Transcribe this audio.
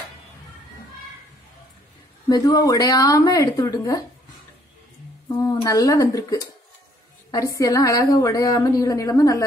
மெதுவா உடையாம எடுத்து விடுங்க. நல்லா வந்திருக்கு. அரிசியெல்லாம் அழகா உடையாம நீள நீளமா நல்லா.